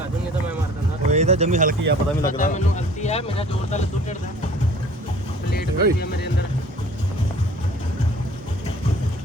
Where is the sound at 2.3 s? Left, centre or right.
Left.